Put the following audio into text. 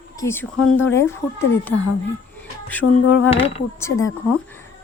কিছুক্ষণ ধরে ফুটতে দিতে হবে। সুন্দরভাবে ফুটছে দেখো।